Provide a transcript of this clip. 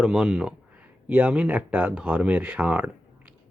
ইয়ামিন একটা ধর্মের ষাঁড়।